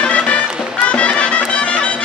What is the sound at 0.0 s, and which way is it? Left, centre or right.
Music, left.